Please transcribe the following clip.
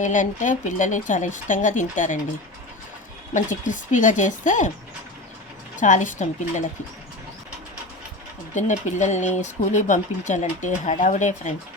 అంటే పిల్లలు చాలా ఇష్టంగా తింటారండి. మంచి క్రిస్పీగా చేస్తే చాలా ఇష్టం పిల్లలకి. పొద్దున్నే పిల్లల్ని స్కూల్కి పంపించాలంటే హడావుడే ఫ్రెండ్స్.